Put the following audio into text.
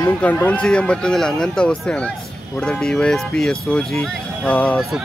ഒന്നും കൺട്രോൾ ചെയ്യാൻ പറ്റുന്നില്ല, അങ്ങനത്തെ അവസ്ഥയാണ്. ഇവിടുത്തെ DYSP, SOG,